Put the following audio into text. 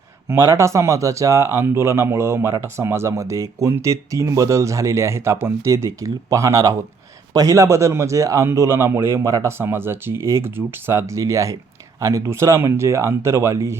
मराठा समाजाच्या आंदोलनामुळं मराठा समाजामध्ये कोणते तीन बदल झालेले आहेत, आपण ते देखील पाहणार आहोत. पहिला बदल म्हणजे आंदोलनामुळे मराठा समाजाची एकजूट साधलेली आहे आणि दुसरा म्हणजे आंतरवाली.